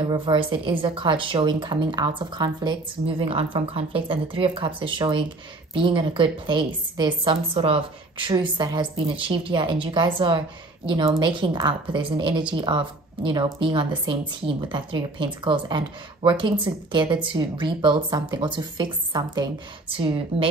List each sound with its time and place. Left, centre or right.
0.0 s a woman's voice: right